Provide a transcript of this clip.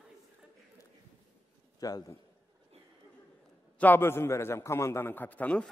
Gəldim. Cavabı özüm verəcəm. Komandanın kapitanı.